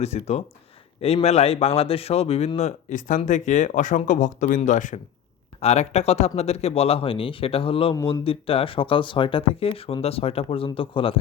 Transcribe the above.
পরিচিত। এই মেলায় বাংলাদেশ সহ বিভিন্ন স্থান থেকে অসংখ্য ভক্তবৃন্দ আসেন। আর একটা কথা আপনাদেরকে বলা হয়নি, সেটা হলো মন্দিরটা সকাল 6টা থেকে সন্ধ্যা 6টা পর্যন্ত খোলা থাকে।